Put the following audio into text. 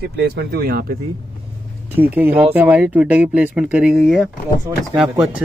Placement थी वो यहाँ पे थी, ठीक है। यहाँ पे हमारी ट्विटर की प्लेसमेंट करी गई है। मैं आपको अच्छे